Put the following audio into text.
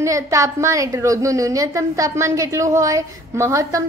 તાપમાન એટલે રોજનું ન્યૂનતમ તાપમાન કેટલું હોય, મહત્તમ.